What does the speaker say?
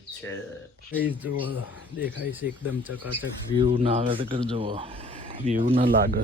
છે. એ જુઓ, દેખાય છે એકદમ ચકાચક વ્યૂ. ના આગળ જુઓ, વ્યૂ ના લાગે.